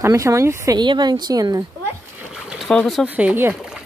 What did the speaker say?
Tá me chamando de feia, Valentina? Oi? Tu falou que eu sou feia.